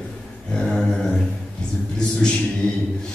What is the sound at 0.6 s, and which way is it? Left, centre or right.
Speech, centre.